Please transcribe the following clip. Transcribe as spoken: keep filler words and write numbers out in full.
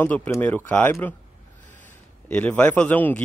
O primeiro caibro, ele vai fazer um